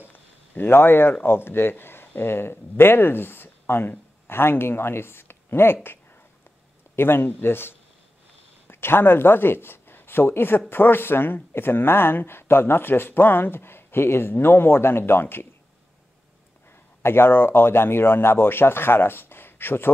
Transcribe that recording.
Lyre, of the bells on hanging on his neck. Even this camel does it. So if a person, if a man does not respond, he is no more than a donkey. اگر آدمی را نباشد خر است. شتر.